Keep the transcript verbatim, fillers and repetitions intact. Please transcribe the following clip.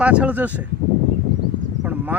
પાછળ જશે, પણ.